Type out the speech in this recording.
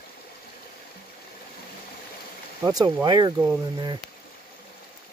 Lots of wire gold in there.